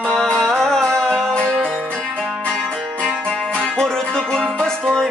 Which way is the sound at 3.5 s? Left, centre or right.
Centre.